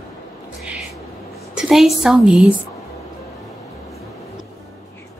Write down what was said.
Today's song is.